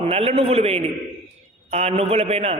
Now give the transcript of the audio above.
నల్ల నువ్వులు వేయండి. ఆ నువ్వుల పైన.